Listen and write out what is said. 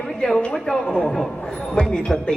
ไม่เกี่ยวกับคุณผู้ชม โอ้โหไม่มีสติ